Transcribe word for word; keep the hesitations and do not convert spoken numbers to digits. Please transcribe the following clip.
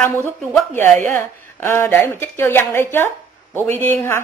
Mua thuốc Trung Quốc về á, để mà chích cho dân để chết. Bộ bị điên hả?